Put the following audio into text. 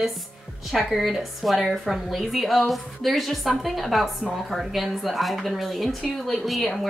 This checkered sweater from Lazy Oaf. There's just something about small cardigans that I've been really into lately.